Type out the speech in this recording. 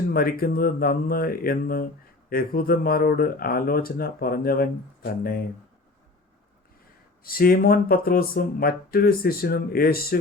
മരിക്കുന്നത് നന്ന് എന്ന് യഹൂദന്മാരോട് ആലോചന പറഞ്ഞവൻ തന്നെ. ശീമോൻ പത്രോസും മറ്റൊരു ശിഷ്യനും.